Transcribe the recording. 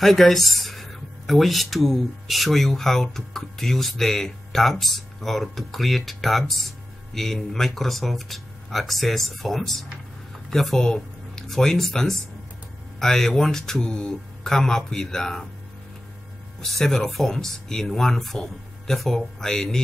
Hi guys, I wish to show you how to use the tabs or to create tabs in Microsoft Access Forms. Therefore, for instance, I want to come up with several forms in one form. Therefore, I need